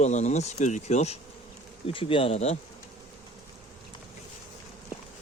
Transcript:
Alanımız gözüküyor. Üçü bir arada.